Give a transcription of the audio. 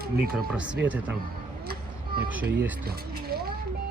Мікропросвіти там, якщо є, то.